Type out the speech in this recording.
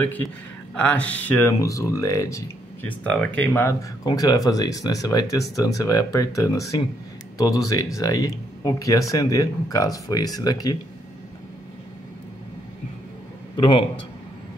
Aqui achamos o LED que estava queimado. Como que você vai fazer isso, né? Você vai testando, você vai apertando assim todos eles. Aí o que acender, no caso foi esse daqui. Pronto.